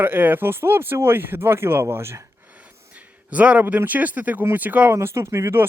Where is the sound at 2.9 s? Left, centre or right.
Centre.